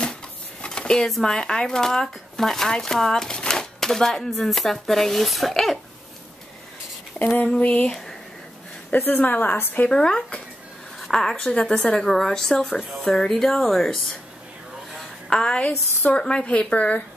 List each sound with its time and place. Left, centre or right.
0.0 s a sound: centre
1.2 s speech: centre
7.3 s a woman's voice: left
8.9 s a woman's voice: left
9.8 s speech: centre
15.0 s a sound: centre
16.1 s a woman's voice: centre